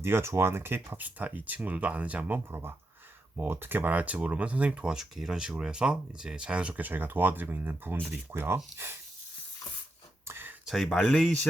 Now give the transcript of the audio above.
네가 좋아하는 K-팝 스타 이 친구들도 아는지 한번 물어봐. 뭐 어떻게 말할지 모르면 선생님 도와줄게. 이런 식으로 해서 이제 자연스럽게 저희가 도와드리고 있는 부분들이 있고요. 자, 이 말레이시아.